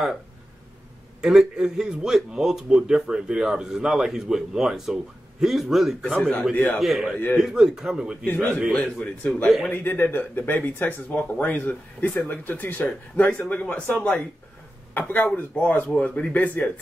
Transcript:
And he's with multiple different videographers. It's not like he's with one. So he's really coming with it. Yeah, he's really coming with these His music blends with it too. Like when he did that, the baby Texas Walker Ranger, he said, "Look at your T-shirt." No, he said, "Look at my," something like, I forgot what his bars was, but he basically had a